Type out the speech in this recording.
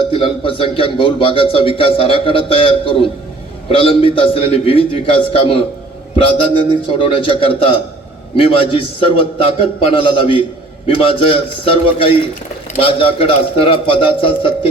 अल्पसंख्याक बहुल भागाचा विकास आराखडा तयार करून प्रलंबित असलेली विविध विकास कामं प्राधान्याने सोडवण्याच्या करता मी माझी सर्व ताकद पणाला लावीन. मी माझं सर्व काही माझ्याकडे असणारा पदाचा सत्ते.